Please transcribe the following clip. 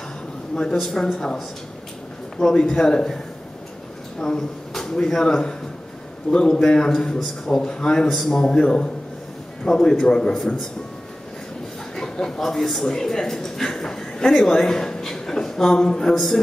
My best friend's house, Robbie Pettit. We had a little band. It was called High on a Small Hill. Probably a drug reference, obviously. Anyway, I was sitting.